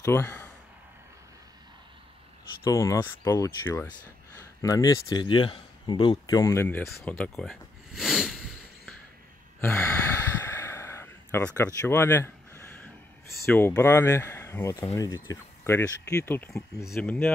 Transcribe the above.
Что у нас получилось. На месте, где был темный лес. Вот такой. Раскорчевали. Все убрали. Вот он, видите, корешки тут, земля.